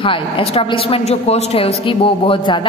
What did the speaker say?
high. Establishment जो cost है उसकी वो बहुत ज़्यादा।